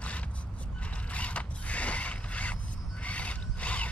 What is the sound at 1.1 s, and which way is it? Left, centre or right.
Mechanisms, left.